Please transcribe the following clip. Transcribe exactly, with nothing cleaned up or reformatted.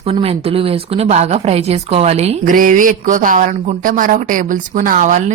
Spoon మెంతులు వేసుకుని బాగా ఫ్రై చేసుకోవాలి. గ్రేవీ ఎక్కువ కావాలనుకుంటే మరొక టేబుల్ స్పూన్ ఆవాలను.